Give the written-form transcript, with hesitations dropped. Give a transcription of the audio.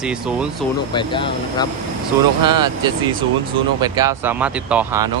740 0689 นะครับ 065 740 0689 สามารถติดต่อหาน้อง